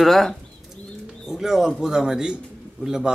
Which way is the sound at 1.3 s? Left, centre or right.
Centre.